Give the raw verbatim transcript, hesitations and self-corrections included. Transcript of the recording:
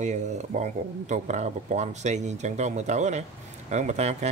បងប្អូនទៅប្រើប្រព័ន្ធផ្សេងអញ្ចឹងទៅមើលទៅណាហ្នឹងបើតាមការ។